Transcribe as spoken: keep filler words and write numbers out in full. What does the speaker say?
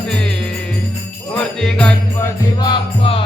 Murthy Ganpati Bappa.